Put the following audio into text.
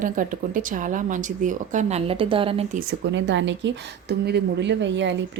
కట్టుకుంటే చాలా మంచిది. ఒక నల్లటి దారాన్ని తీసుకుని దానికి 9 ముడులు వేయాలి.